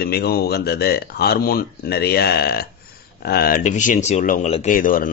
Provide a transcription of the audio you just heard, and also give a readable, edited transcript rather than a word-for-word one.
மிகவும் உகந்தது. ஹார்மோன் நிறைய டிஃபிஷியன்சி உள்ளவங்களுக்கு இது ஒரு